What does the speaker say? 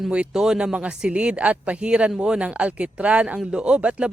Mo ito ng mga silid at pahiran mo ng alkitran ang loob at labas.